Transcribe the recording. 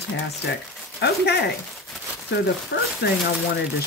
Fantastic. Okay, so the first thing I wanted to